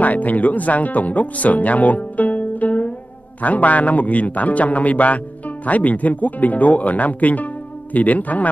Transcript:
Lại thành Lưỡng Giang Tổng đốc Sở Nha Môn. Tháng 3 năm 1853, Thái Bình Thiên Quốc định đô ở Nam Kinh, thì đến tháng 5.